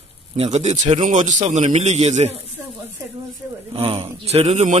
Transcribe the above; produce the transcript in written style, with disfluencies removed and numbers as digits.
ཉ་ག་དེ་ཚེ་སྒྲོན་གོ་ཅི་སབ་ན་མི་ལི་གེ་ཟེ། ཚེ་སྒྲོན་ཅི་མ།